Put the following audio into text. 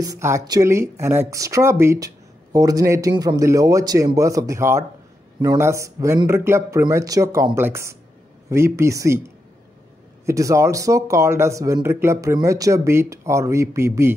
Is actually an extra beat originating from the lower chambers of the heart known as ventricular premature complex, VPC. It is also called as ventricular premature beat or VPB.